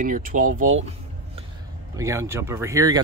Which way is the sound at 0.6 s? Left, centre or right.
Right.